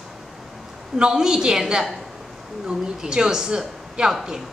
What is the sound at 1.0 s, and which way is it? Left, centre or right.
A woman's voice, centre.